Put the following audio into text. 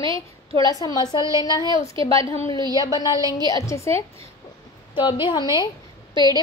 हमें थोड़ा सा मसल लेना है, उसके बाद हम लोइया बना लेंगे अच्छे से। तो अभी हमें पेड़े।